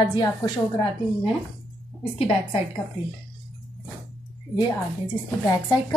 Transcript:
जी आपको शो कराती हूँ मैं इसकी बैक साइड का प्रिंट। ये आ गया जिसकी बैक साइड का।